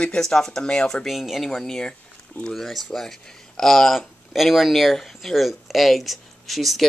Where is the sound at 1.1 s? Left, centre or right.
Centre.